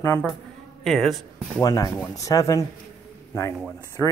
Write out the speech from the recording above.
Number is 1-917-913.